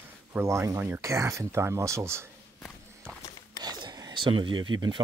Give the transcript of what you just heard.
Relying on your calf and thigh muscles. Some of you, if you've been